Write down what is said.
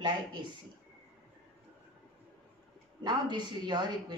AC. Now this is your equation.